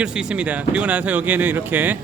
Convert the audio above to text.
수 있습니다. 그리고 나서 여기에는 이렇게.